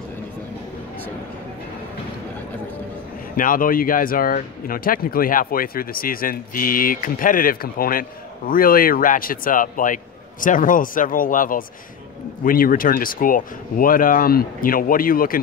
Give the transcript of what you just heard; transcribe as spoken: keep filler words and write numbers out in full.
Anything. So, yeah, everything. Now, though you guys are, you know, technically halfway through the season, the competitive component really ratchets up like several, several levels when you return to school. What, um, you know, what are you looking